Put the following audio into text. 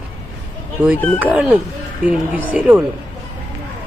Doydu mu karnın? Benim güzel oğlum.